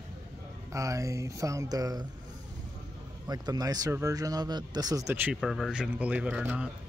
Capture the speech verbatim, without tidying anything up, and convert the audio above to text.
I found the like the nicer version of it. This is the cheaper version, believe it or not.